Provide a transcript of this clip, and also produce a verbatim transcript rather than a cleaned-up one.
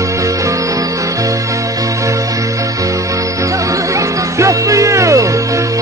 Just for you.